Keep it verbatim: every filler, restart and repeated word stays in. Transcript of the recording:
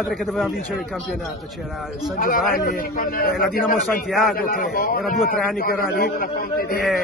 Che doveva vincere il campionato, c'era il San Giovanni, eh, la Dinamo Santiago che era due o tre anni che era lì. E